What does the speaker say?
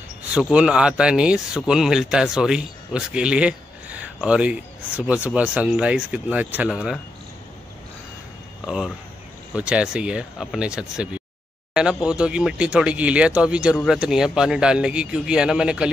सुकून आता नहीं, सुकून मिलता है, सॉरी उसके लिए। और सुबह सुबह सनराइज़ कितना अच्छा लग रहा है। और कुछ ऐसे ही है अपने छत से भी है ना। पौधों की मिट्टी थोड़ी गीली है तो अभी ज़रूरत नहीं है पानी डालने की, क्योंकि है ना मैंने कल।